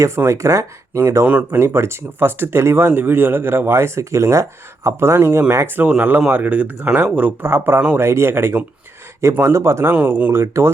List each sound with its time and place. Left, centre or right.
0.3 s speech: right
5.8 s speech: right
7.5 s speech: right
9.8 s speech: right
10.3 s speech: right